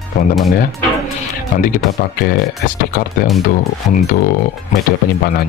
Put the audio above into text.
Teman-teman ya. Nanti kita pakai SD card ya untuk media penyimpanannya.